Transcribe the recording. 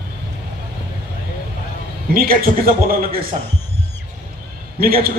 मी काय चुकीचं बोलावलं काय सांग. मी काय चुकीचं?